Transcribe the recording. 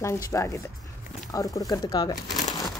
Lunch back இது அவர் கொடுக்கறதுக்காக.